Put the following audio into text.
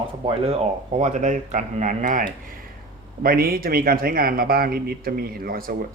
สปอยเลอร์ออกเพราะว่าจะได้การทำงานง่าย ใบนี้จะมีการใช้งานมาบ้างนิดๆ จะมีเห็นรอย